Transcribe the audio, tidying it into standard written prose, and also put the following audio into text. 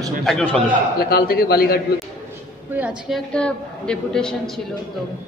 একজন সদস্য। তাহলে কাল থেকে বালিঘাট। ওই আজকে একটা ডেপুটেশন ছিল তো।